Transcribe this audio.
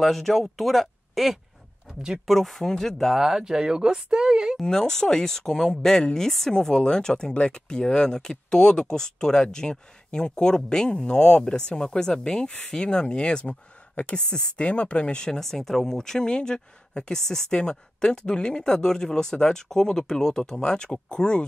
De altura e de profundidade, aí eu gostei, hein? Não só isso, como é um belíssimo volante, ó, tem black piano aqui todo costuradinho, em um couro bem nobre, assim, uma coisa bem fina mesmo. Aqui sistema para mexer na central multimídia, aqui sistema tanto do limitador de velocidade como do piloto automático, Cruise.